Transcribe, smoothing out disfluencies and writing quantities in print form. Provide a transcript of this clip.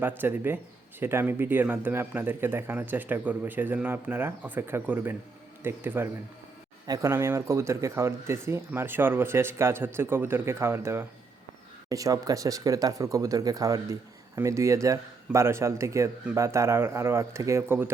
বাচ্চা দিবে, সেটা আমি ভিডিওর মাধ্যমে আপনাদেরকে দেখানোর চেষ্টা করব, সেজন্য আপনারা অপেক্ষা করবেন, দেখতে পারবেন। এখন আমি আমার কবুতরকে খাবার দিতেছি। আমার সর্বশেষ কাজ হচ্ছে কবুতরকে খাবার দেওয়া। আমি সব কাজ শেষ করে তারপর কবুতরকে খাবার দিই। আমি 2012 সাল থেকে বা তার আরও আগ থেকে কবুতর।